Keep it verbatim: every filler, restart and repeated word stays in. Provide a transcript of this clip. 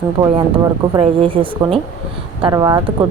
పోయేంత వరకు ఫ్రై చేసేసుకుని తర్వాత.